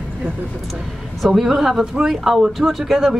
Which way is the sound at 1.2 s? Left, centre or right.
Centre.